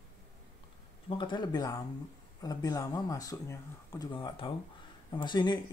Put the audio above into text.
Cuma katanya lebih lama masuknya. Aku juga nggak tahu. Yang pasti ini.